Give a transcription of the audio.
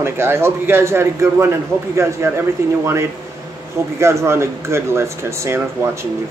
I hope you guys had a good one and hope you guys got everything you wanted. Hope you guys were on the good list because Santa's watching you.